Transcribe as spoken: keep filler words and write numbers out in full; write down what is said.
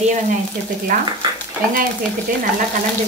பெரிய வெங்காயம் சேர்த்துக்கலாம். வெங்காயம் சேர்த்துட்டு நல்லா கலந்து.